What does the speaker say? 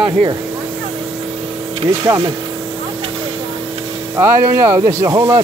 Out here. He's coming. I don't know. This is a whole lot.